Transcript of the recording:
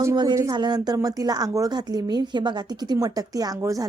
वगैरे झाल्यानंतर मग तिला आंघोळ घातली मी. हे बघा, ती किती मटकती आंघोळ झाली.